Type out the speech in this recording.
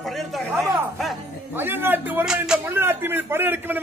ஆமா, அயல் நாட்டு ஒருவன் இந்த முள்ளு நாட்டு மீது படையெடுக்க வேண்டும்.